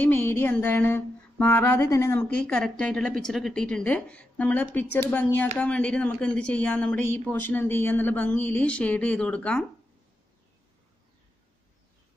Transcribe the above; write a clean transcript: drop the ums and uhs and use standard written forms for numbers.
Area എന്താണ് മാറാതെ തന്നെ നമുക്ക് ഈ കറക്റ്റായിട്ടുള്ള പിക്ചർ കിട്ടിയിട്ടുണ്ട്. നമ്മൾ പിക്ചർ ഭംഗിയാക്കാൻ വേണ്ടിയിട്ട് നമുക്ക് എന്ത് ചെയ്യാം, നമ്മുടെ ഈ പോർഷൻ എന്ത് ചെയ്യാം, നല്ല ഭംഗിയിൽ ഷെയ്ഡ് ചെയ്ത് കൊടുക്കാം.